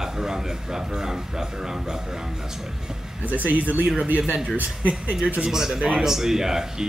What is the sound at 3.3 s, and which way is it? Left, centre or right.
Speech, right.